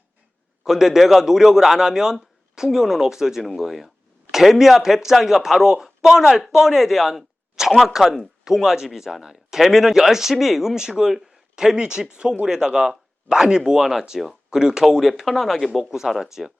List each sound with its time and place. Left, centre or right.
0.6 s speech: centre
8.0 s speech: centre
8.4 s speech: centre
15.2 s speech: centre
15.8 s speech: centre